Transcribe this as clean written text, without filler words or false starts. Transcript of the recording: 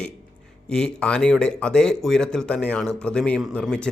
ഈ ആനയുടെ അതേ ഉയരത്തിൽ തന്നെയാണ് പ്രതിമയും നിർമ്മിച്ചിരിക്കുന്നത്.